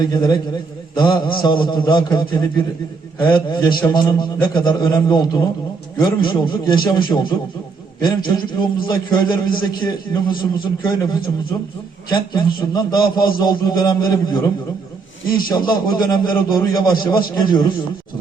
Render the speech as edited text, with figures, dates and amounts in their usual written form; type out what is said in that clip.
Gelerek daha sağlıklı, daha kaliteli bir hayat yaşamanın ne kadar önemli olduğunu görmüş olduk, yaşamış olduk. Benim çocukluğumuzda köylerimizdeki nüfusumuzun, köy nüfusumuzun kent nüfusundan daha fazla olduğu dönemleri biliyorum. İnşallah o dönemlere doğru yavaş yavaş geliyoruz.